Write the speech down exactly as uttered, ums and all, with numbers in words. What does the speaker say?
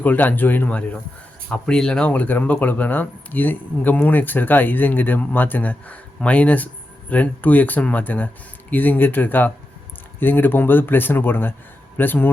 Equal to அஞ்சு ஒய்னு மாறிடும். அப்படி இல்லைனா உங்களுக்கு ரொம்ப குழப்பம்னா, இது இங்கே மூணு எக்ஸ் இருக்கா, இது இங்கிட்டு மாற்றுங்க, மைனஸ் ரெண்டு டூ எக்ஸ்ன்னு மாற்றுங்க. இது இங்கிட்டு இருக்கா, இது இங்கிட்டு போகும்போது ப்ளஸ்ன்னு போடுங்க. ப்ளஸ் மூணு.